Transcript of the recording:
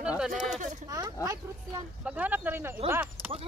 Ha? Ay, fruits yan. Maghanap na rin ng iba.